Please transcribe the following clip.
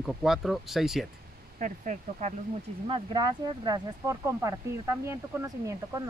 5467. Perfecto, Carlos, muchísimas gracias. Gracias por compartir también tu conocimiento con